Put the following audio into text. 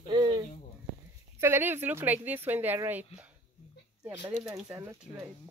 So the leaves look like this when they are ripe. Yeah, but these ones are not ripe.